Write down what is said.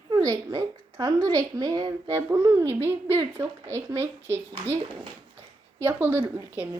Tuz ekmek, tandır ekmeği ve bunun gibi birçok ekmek çeşidi yapılır ülkemizde.